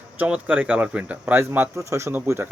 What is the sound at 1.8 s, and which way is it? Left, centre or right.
Speech, right.